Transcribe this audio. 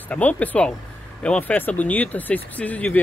Tá bom, pessoal? É uma festa bonita, vocês precisam de ver.